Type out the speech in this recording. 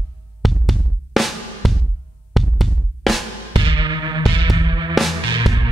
(no speech)